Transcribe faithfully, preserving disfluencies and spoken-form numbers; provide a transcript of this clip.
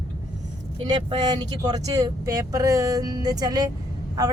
പിന്നെ ഇപ്പം എനിക്ക് കുറച്ച് പേപ്പർ എന്ന് വെച്ചാൽ. അവിടെ.